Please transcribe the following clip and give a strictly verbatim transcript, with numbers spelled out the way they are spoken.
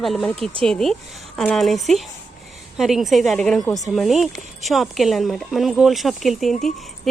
వాళ్ళు మనకి ఇచ్చేది. అలా అనేసి రింగ్స్ అయితే అడగడం కోసమని షాప్కి వెళ్ళాను అనమాట. మనం గోల్డ్ షాప్కి వెళ్తే ఏంటి?